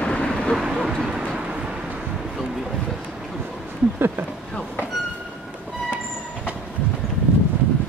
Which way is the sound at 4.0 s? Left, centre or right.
Right.